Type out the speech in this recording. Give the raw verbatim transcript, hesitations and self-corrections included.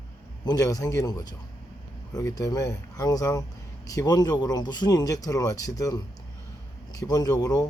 문제가 생기는 거죠. 그렇기 때문에 항상 기본적으로 무슨 인젝터를 맞히든 기본적으로.